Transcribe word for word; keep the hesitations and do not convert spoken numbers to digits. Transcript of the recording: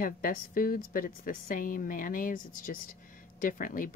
Have Best Foods, but it's the same mayonnaise. It's just differently.